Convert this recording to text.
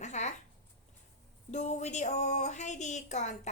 นะคะ ดูวิดีโอให้ดีก่อน